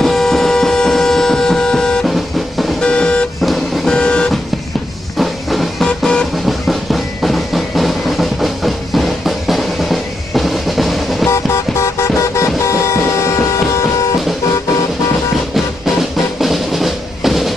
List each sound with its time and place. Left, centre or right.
0.0 s a sound: centre
2.0 s music: centre
2.8 s vehicle: centre
3.4 s vehicle: centre
3.9 s vehicle: centre
5.2 s music: centre
5.9 s vehicle: centre
6.4 s music: centre
11.2 s vehicle: left
15.5 s music: centre